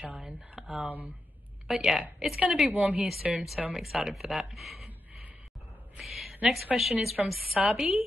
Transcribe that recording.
But yeah, it's going to be warm here soon, so I'm excited for that. Next question is from Sabi.